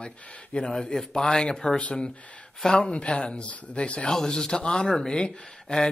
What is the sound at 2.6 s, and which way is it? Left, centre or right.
Speech, left.